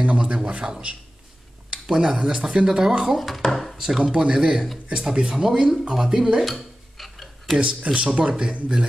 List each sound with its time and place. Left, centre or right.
0.0 s speech: centre
7.6 s speech: centre